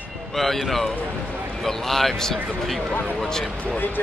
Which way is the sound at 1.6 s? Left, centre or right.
Centre.